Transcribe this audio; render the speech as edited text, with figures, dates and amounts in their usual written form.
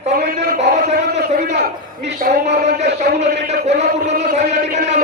संविधान, बाबासाहेबांचं संविधान. मी शाहू महाराजांच्या शाहू नगरीच्या कोल्हापूरमधलं साहेब या ठिकाणी आलो.